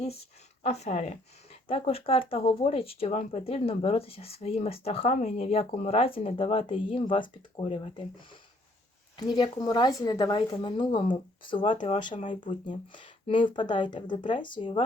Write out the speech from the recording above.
Афери. Також карта говорить, що вам потрібно боротися зі своїми страхами і ні в якому разі не давати їм вас підкорювати. Ні в якому разі не давайте минулому псувати ваше майбутнє. Не впадайте в депресію.